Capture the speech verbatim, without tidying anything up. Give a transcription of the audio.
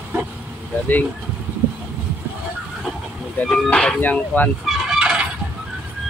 Ang galing. Ang galing ng kanyang kwan.